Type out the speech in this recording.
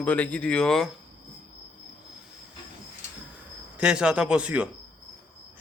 Böyle gidiyor. Tesisata basıyor.